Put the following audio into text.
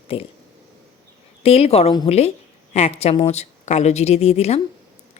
তেল। তেল গরম হলে 1 চামচ কালো জিরে দিয়ে দিলাম।